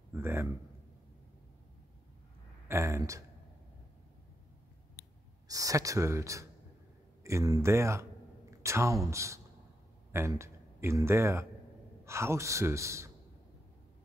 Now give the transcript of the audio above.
Them and settled in their towns and in their houses.